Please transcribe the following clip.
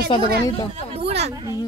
Bastante bonito. Dura.